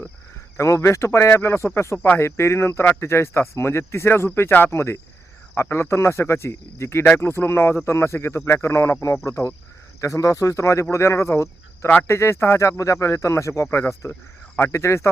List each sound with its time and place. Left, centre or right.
0.5 s speech: left
9.2 s speech: left
14.0 s speech: left